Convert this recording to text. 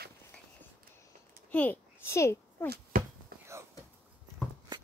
3, 2, 1.